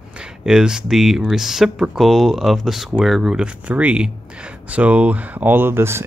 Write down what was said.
is the reciprocal of the square root of 3. So all of this